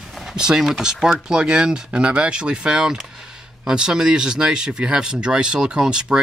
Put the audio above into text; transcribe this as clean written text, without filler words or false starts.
Same with the spark plug end, and I've actually found on some of these it's nice if you have some dry silicone spray.